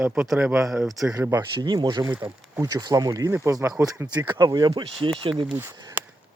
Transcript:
Потреба в цих грибах чи ні. Може, ми там кучу фламуліни познаходимо цікавої або ще що-небудь.